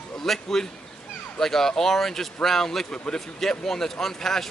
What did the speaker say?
Liquid, like a orange, just brown liquid. But if you get one that's unpasteurized,